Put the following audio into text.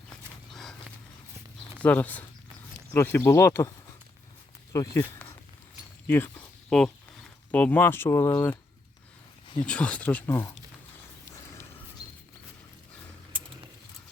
Зараз трохи болото, трохи їх пообмащували, але нічого страшного.